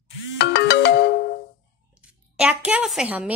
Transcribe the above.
É aquela ferramenta.